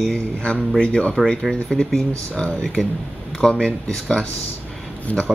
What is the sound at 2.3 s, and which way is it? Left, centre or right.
Speech, left.